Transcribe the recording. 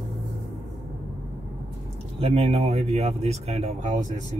Let me know if you have this kind of houses in